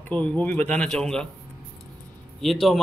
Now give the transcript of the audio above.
आपको वो भी बताना चाहूँगा। ये तो।